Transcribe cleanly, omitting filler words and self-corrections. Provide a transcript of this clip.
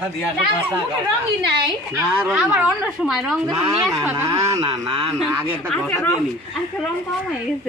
রঙই নাই। আবার অন্য সময় রং যখন নিয়ে আসবা। না না না না, আগে একটা ঘষা দিয়ে নি। আজকে রং কম হয়ে গেছে।